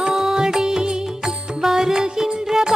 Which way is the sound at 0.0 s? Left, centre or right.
Centre.